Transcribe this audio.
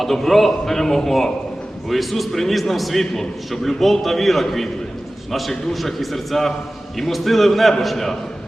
А добро перемогло. Бо Ісус приніс нам світло, щоб любов та віра квітли в наших душах і серцях і мостили в небо шлях.